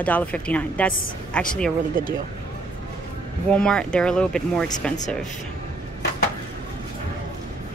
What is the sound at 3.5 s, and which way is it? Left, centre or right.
A woman's voice, centre.